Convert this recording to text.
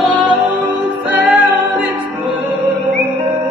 Felt its worth.